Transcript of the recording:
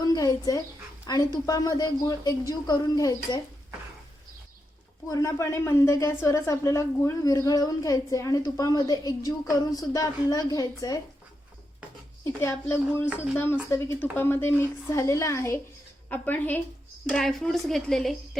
घ्यायचे आणि तुपामध्ये गूळ एकजीव करून घ्यायचे. पूर्णपणे मंद गॅसवरच आपल्याला गूळ विरघळवून घ्यायचे आणि तुपामध्ये एकजीव करून सुद्धा आपल्याला घ्यायचं आहे. इथे आपलं गूळ सुद्धा मस्तपैकी तुपामध्ये मिक्स झालेला आहे. आपण हे ड्रायफ्रूट्स घेतलेले ते.